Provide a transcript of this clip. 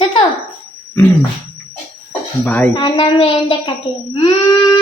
তো ভাই। আর নামে দেখাতে।